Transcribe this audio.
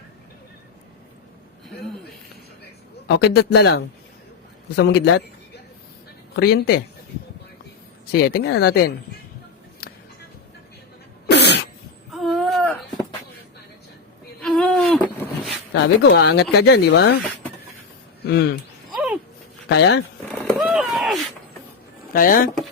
O, kidlat na lang. Gusto mong kidlat? Kuryente. Sige, tingnan na natin. Sabi ko, aangat ka dyan, di ba? Kaya? Kaya?